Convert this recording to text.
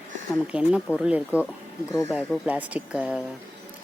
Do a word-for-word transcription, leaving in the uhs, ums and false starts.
நமக்கு என்ன பொருள் இருக்கோ, க்ரோ பேக்கோ, பிளாஸ்டிக்.